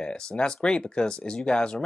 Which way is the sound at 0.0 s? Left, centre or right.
Centre.